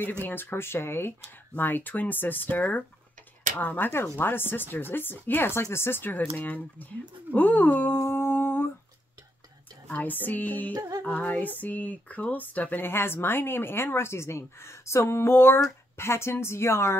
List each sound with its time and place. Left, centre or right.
0.2 s speech: left
7.3 s a sound: left
9.8 s speech: left
10.7 s music: right
11.1 s a woman's voice: left